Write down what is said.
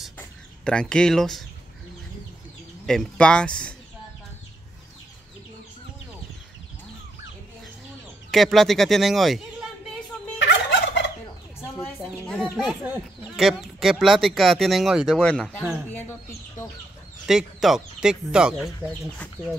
Tranquilos, en paz. ¿Qué plática tienen hoy? ¿Qué plática tienen hoy de buena? Estamos viendo TikTok. TikTok, TikTok.